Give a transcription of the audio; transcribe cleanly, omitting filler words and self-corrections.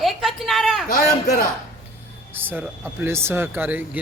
एकच नारा. कायम करा. सर, आपले सहकार्य.